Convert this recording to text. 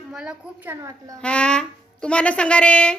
मला खूप छान वाटलं. हा, तुम्हाला सांगा रे.